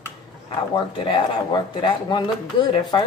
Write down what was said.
I worked it out. I worked it out. One looked good at first.